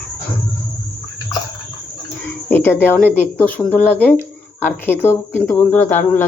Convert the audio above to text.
এটা দেওয়ানে দেখতেও সুন্দর লাগে আর খেতেও কিন্তু বন্ধুরা দারুণ লাগে।